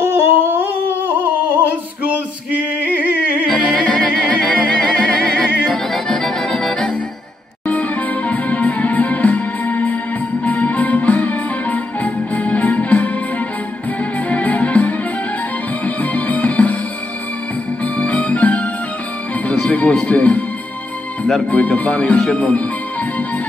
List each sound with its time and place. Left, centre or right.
0.0 s humming: right
2.9 s music: right
3.4 s music: centre
7.6 s music: left
14.3 s music: left
17.8 s music: left
19.7 s music: left
21.5 s speech: left